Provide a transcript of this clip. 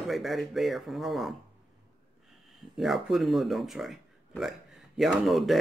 Play by this bathroom. Hold on. Y'all put him up, don't try. Play. Y'all know that.